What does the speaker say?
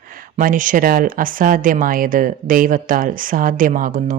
മനുഷ്യരാൽ അസാധ്യമായത് ദൈവത്താൽ സാധ്യമാകുന്നു.